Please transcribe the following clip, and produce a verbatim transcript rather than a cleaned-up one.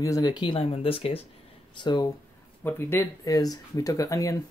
Using a key lime in this case. So what we did is we took an onion.